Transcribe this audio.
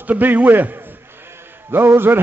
To be with. Those that